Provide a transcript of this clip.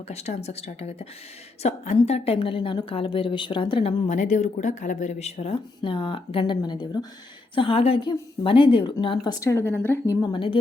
ಕಷ್ಟ ಅನ್ಸೋಕ್ಕೆ ಸ್ಟಾರ್ಟ್ ಆಗುತ್ತೆ. ಸೊ ಅಂಥ ಟೈಮ್ನಲ್ಲಿ ನಾನು ಕಾಲಭೈರವೇಶ್ವರ ಅಂದರೆ ನಮ್ಮ ಮನೆ ದೇವರು ಕೂಡ ಕಾಲಭೈರವೇಶ್ವರ, ಗಂಡನ ಮನೆ ದೇವರು. ಸೊ ಹಾಗಾಗಿ ಮನೆ ದೇವರು, ನಾನು ಫಸ್ಟ್ ಹೇಳೋದೇನೆಂದರೆ ನಿಮ್ಮ ಮನೆ ದೇವ್ರು.